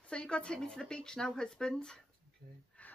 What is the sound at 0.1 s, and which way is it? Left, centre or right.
Speech, centre.